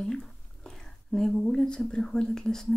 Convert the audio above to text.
На его улицы приходят лесные.